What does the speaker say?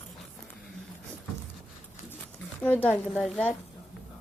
Evet arkadaşlar.